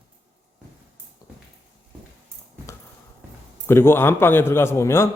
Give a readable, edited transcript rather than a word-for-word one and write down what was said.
그리고 안방에 들어가서 보면